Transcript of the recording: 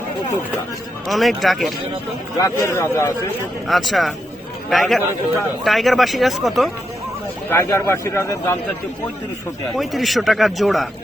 প্রচুর ডাক। অনেক ডাকের। ডাকের রাজা আছে। আচ্ছা, টাইগার বাসিরাজ কত? টাইগার বাসিরাজের দাম চাচ্ছে 3500 টাকা। 3500 টাকা জোড়া।